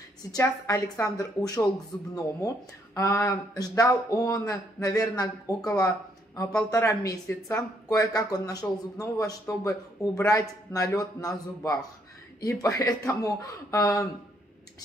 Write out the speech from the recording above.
Сейчас Александр ушел к зубному. Ждал он, наверное, около полтора месяца. Кое-как он нашел зубного, чтобы убрать налет на зубах. И поэтому